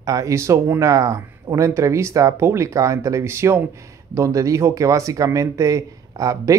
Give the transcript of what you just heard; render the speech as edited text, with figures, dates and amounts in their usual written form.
Hizo una entrevista pública en televisión donde dijo que básicamente